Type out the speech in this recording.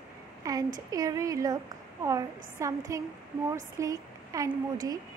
and airy look or something more sleek and moody.